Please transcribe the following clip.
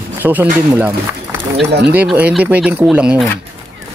Susundin mo lang. Hindi pwedeng kulang yun.